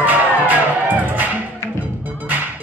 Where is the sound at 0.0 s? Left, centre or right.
Right.